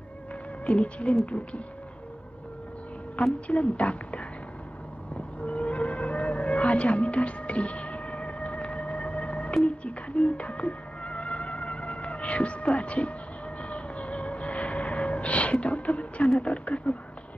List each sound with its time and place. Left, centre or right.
0.7 s a woman's voice: left
3.4 s a woman's voice: left
5.1 s a sound: left
9.7 s music: left
13.6 s a sound: left
16.3 s a woman's voice: left